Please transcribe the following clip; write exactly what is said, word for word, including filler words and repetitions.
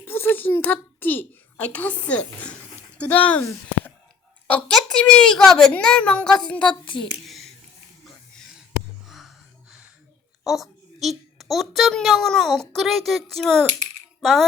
부서진 타티, 아니 타스. 그 다음 어깨티비가 맨날 망가진 타티. 어, 이 오 점 영으로 업그레이드 했지만.